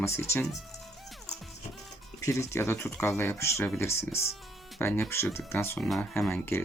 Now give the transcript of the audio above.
Için pirit ya da tutkalla yapıştırabilirsiniz. Ben yapıştırdıktan sonra hemen geri